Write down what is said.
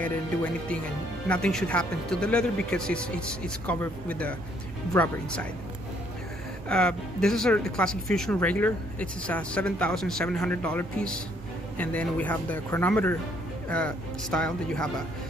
And do anything, and nothing should happen to the leather because it's covered with the rubber inside. This is the Classic Fusion regular. It's a $7,700 piece, and then we have the chronometer style that you have a